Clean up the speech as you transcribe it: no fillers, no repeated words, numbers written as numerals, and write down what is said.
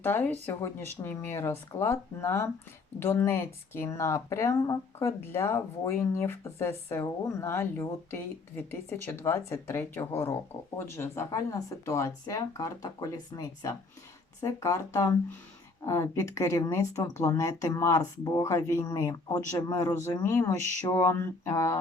Вітаю! Сьогоднішній мій розклад на Донецький напрямок для воїнів ЗСУ на лютий 2023 року. Отже, загальна ситуація, карта Колісниця. Це карта під керівництвом планети Марс, Бога війни. Отже, ми розуміємо, що